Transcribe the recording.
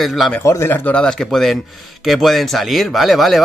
Es la mejor de las doradas que pueden salir. Vale.